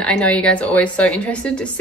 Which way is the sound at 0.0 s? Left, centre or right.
Centre.